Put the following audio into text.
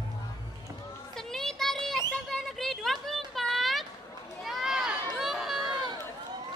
Seni Tari SMP Negeri 24. Ya.